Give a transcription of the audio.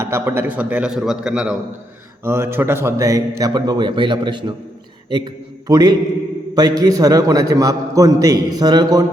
आता आपण डायरेक्ट स्वाध्यायाला सुरुवात करणार आहोत. छोटा स्वाध्याय आहे, ते आपण बघूया. पहिला प्रश्न एक, पुढील पैकी सरळ कोणाचे माप कोणते? सरळ कोन.